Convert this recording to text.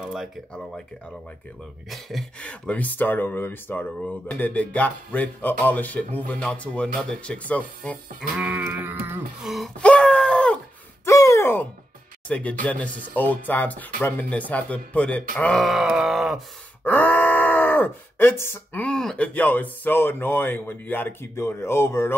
I don't like it. I don't like it. I don't like it. Let me start over. Let me start over. Hold on. And they got rid of all the shit, moving on to another chick. So, fuck! Damn! Sega Genesis, old times, reminisce, have to put it. Yo, it's so annoying when you got to keep doing it over and